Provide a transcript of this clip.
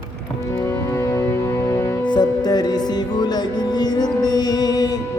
சப்தரிசி உலகில் இருந்தே.